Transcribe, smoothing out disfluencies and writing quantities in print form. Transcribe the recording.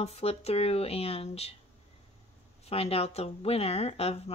I'll flip through and find out the winner of